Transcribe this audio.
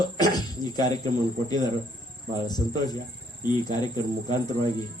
ಈ ಕಾರ್ಯಕ್ರಮವನ್ನು ಕೊಟ್ಟಿದ್ದಾರೆ, ಬಹಳ ಸಂತೋಷ. ಈ ಕಾರ್ಯಕ್ರಮ ಮುಖಾಂತರವಾಗಿ.